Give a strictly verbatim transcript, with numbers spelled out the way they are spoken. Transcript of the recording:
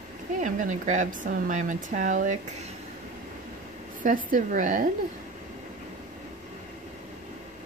Okay, I'm gonna grab some of my metallic festive red.